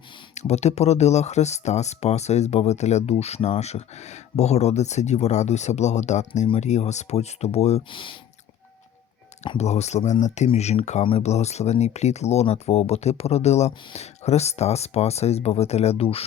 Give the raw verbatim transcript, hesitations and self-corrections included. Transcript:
бо Ти породила Христа, Спаса і Збавителя душ наших. Богородице Діво, радуйся, благодатна Марія, Господь з тобою, благословенна ти між жінками, благословенний плід лона Твого, бо Ти породила Христа, Спаса і Збавителя душ.